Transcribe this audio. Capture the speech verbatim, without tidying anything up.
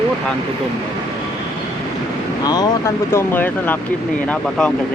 ท่านผู้ชมเอ้ย เอาท่านผู้ชมเอ้ยสำหรับคลิปนี้นะบ่ต้องก็